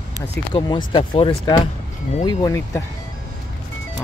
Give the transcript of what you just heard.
Así como esta Ford está muy bonita.